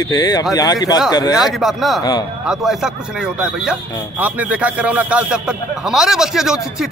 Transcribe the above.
थे, हम यहाँ की बात कर रहे हैं, यहाँ की बात ना। हाँ, तो ऐसा कुछ नहीं होता है भैया। आपने देखा कोरोना काल से अब तक हमारे बच्चे जो शिक्षित।